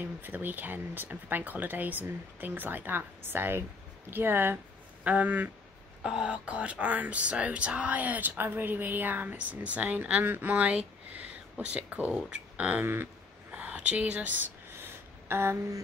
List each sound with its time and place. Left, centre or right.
0.0 s speech: right
5.0 s speech: right
6.0 s speech: centre
12.3 s a sound: right
12.8 s speech: right
13.5 s speech: right
14.8 s a sound: right